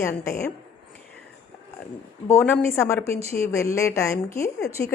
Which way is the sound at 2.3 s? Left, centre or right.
Centre.